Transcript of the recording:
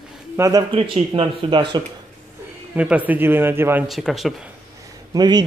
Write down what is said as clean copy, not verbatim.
Надо включить нам сюда, щоб ми посиділи на диванчиках, щоб ми.